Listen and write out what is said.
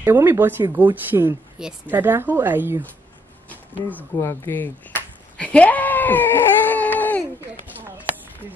Your mommy bought you a gold chain. Yes, ma'am. Dada, who are you? Let's go, I beg. Hey!